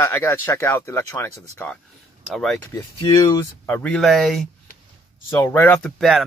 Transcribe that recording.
I gotta check out the electronics of this car. All right, it could be a fuse, a relay. So right off the bat, I'm